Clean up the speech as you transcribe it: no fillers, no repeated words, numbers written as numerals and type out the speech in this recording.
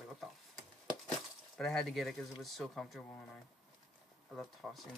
Like, what the f? But I had to get it because it was so comfortable, and I love tossing.